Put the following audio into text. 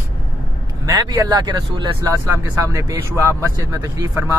मैं भी अल्लाह के रसूल सल्लल्लाहु अलैहि वसल्लम के सामने पेश हुआ। आप मस्जिद में तशरीफ़ फरमा।